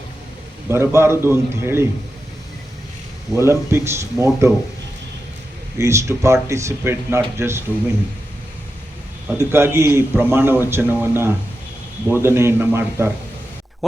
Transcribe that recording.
ಬರಬಾರದು ಅಂತ ಹೇಳಿ Olympics motto is to participate, not just to win. ಅದಕ್ಕಾಗಿ ಈ ಪ್ರಮಾಣ ವಚನವನ್ನು ಬೋಧನೆಯನ್ನು ಮಾಡ್ತಾರೆ.